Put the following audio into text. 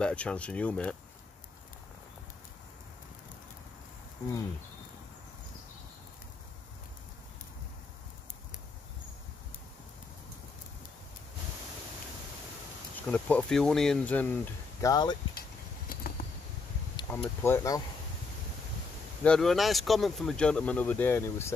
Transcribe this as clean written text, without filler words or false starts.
Better chance than you, mate. Just going to put a few onions and garlic on my plate now. Now, there was a nice comment from a gentleman the other day, and he was